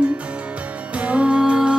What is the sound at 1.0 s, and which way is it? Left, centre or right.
Music, right.